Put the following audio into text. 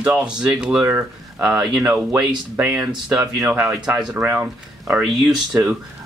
Dolph Ziggler, you know, waistband stuff. You know how he ties it around, or he used to.